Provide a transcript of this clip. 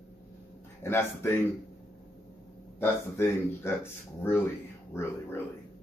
And that's the thing that's really, really, really